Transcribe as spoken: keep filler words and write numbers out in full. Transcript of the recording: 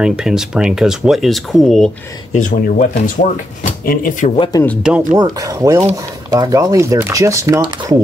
Pin spring, because what is cool is when your weapons work, and if your weapons don't work, well, by golly, they're just not cool.